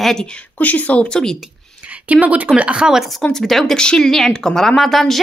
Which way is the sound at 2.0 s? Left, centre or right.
Right.